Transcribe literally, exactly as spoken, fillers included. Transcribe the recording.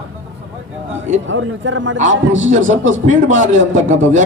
ಅವ್ರನ್ನ ವಿಚಾರ ಮಾಡಿ. ಆ ಪ್ರೊಸೀಜರ್ ಸ್ವಲ್ಪ ಸ್ಪೀಡ್ ಮಾಡ್ರಿ ಅಂತಕ್ಕಂಥದ್ದು.